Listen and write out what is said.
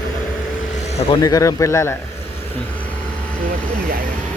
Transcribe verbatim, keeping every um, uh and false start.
แต่คนนี้ก็เริ่มเป็นแล้วแหละ คือมันอุ้มใหญ่ไง